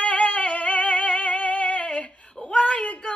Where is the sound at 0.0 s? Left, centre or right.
Left.